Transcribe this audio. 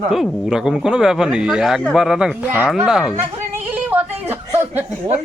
তো ওরকম কোনো ব্যাপার নেই, একবার রান্না ঠান্ডা হবে। রান্না করে নিয়ে গেলি ওতেই।